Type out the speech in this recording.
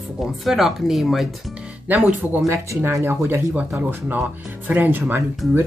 Fogom felrakni, majd nem úgy fogom megcsinálni, ahogy a hivatalosan a French manicure.